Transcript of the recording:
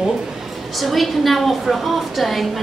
So we can now offer a half-day.